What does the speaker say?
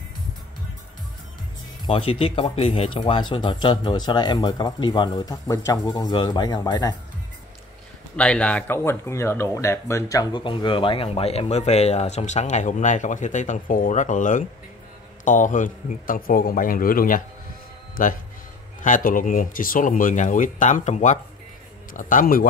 Mọi chi tiết các bác liên hệ trong qua hai số điện thoại trên. Rồi sau đây em mời các bác đi vào nội thất bên trong của con G7700 này. Đây là cấu hình cũng như là độ đẹp bên trong của con G7700 em mới về song sắng ngày hôm nay. Các bác sẽ thấy tăng phô rất là lớn, to hơn tăng phô còn 7.500 luôn nha. Đây, hai tổ lọc nguồn, chỉ số là 10.000 UX 800W, 80W.